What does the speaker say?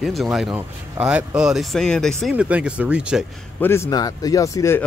Engine light on. All right, they saying they seem to think it's a recheck, but it's not. Y'all see that?